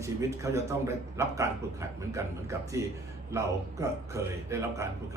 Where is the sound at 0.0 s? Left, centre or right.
Centre.